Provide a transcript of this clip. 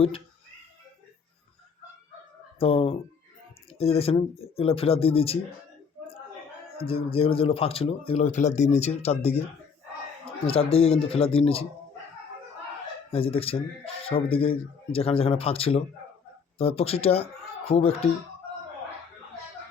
তো এই যে দেখছেন, এগুলো ফিলার দিয়ে দিয়েছি, যেগুলো যেগুলো ফাঁক ছিল এগুলো ফিলার দিয়ে নিয়েছি চারদিকে, চারদিকে কিন্তু ফিলার দিয়ে নিয়েছি। এই যে দেখছেন, সব দিকে যেখানে যেখানে ফাঁক ছিল। তবে পক্ষীটা খুব একটি।